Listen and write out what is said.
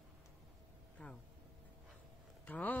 Тау. Тау.